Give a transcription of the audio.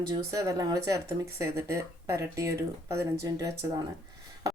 Juice അതെല്ലാം കൂടി ചേർത്ത് മിക്സ് ചെയ്തിട്ട് പുരട്ടി ഒരു 15 മിനിറ്റ് വെച്ചതാണ്.